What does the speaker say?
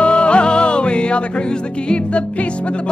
We are the crews that keep the peace with the